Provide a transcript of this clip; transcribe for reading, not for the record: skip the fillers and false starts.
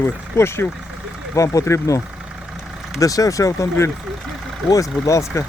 Коштів, вам потрібно дешевший автомобіль. Ось, будь ласка.